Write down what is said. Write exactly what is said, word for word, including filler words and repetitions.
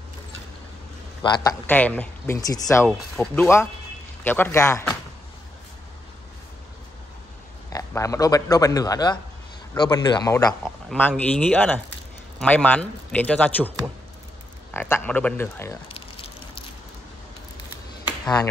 Và tặng kèm này, bình xịt dầu, hộp đũa, kéo cắt gà. Và một đôi bật đôi bật nửa nữa, đôi bật nửa màu đỏ mang ý nghĩa này may mắn đến cho gia chủ. Đấy, tặng một đôi bật nửa nữa. Hàng.